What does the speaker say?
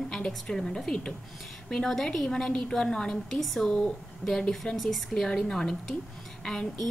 and x2 element of E2. We know that E1 and E2 are non-empty, so their difference is clearly non-empty, and